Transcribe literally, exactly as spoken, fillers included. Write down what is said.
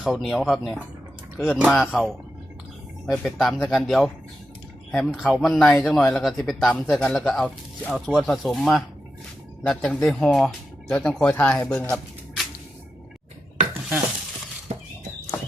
ข้าวเหนียวครับเนี่ย ก็เอิ้นมาเขา ไปไปตำใส่กันเดี๋ยว ให้มันเขามันในจังหน่อยแล้วก็ที่ไปตำใส่กันแล้วก็เอาเอาส่วนผสมมา แล้วจังได้ห่อเดี๋ยวจังคอยทายให้เบิ่งครับ